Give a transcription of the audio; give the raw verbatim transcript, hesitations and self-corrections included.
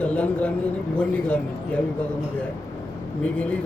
कल्याण ग्रामीण आणि भिवंडी ग्रामीण या विभागामध्ये आहे. मी गेली.